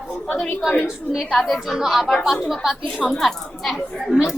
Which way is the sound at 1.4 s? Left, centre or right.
Centre.